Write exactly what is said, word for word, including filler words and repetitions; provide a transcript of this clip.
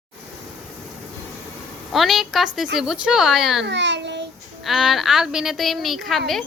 অনেক কাচতেছে বুঝছো আয়ান, আর আলবিনে তো এমনি খাবে।